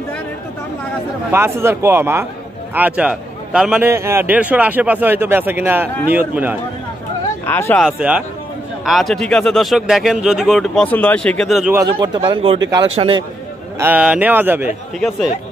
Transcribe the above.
5,000 কম। আচ্ছা, তার মানে 150-র আশেপাশে হয়তো বেচা কিনা নিয়ত মনে হয়, আশা আছে। আচ্ছা ঠিক আছে দর্শক, দেখেন যদি গরুটি পছন্দ হয় সেক্ষেত্রে যোগাযোগ করতে পারেন, গরুটি কালেকশানে নেওয়া যাবে, ঠিক আছে।